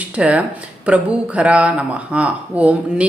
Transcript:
பிரபூகரா நமஹ. ஓம்.